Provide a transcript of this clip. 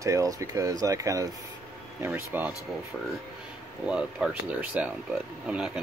Tailz because I kind of am responsible for a lot of parts of their sound, but I'm not going